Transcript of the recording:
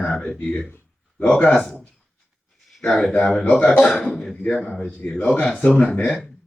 ပဲဒီတဲ့လောကကလည်းဒါပဲလောကဒီထဲမှာပဲရှိတယ်လောကဆုံးတာနဲ့။